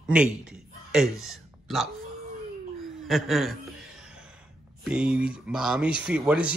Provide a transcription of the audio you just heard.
Need is love. Baby, mommy's feet. What is